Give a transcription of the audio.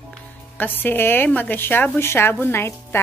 Kasi mag-shabu-shabu night.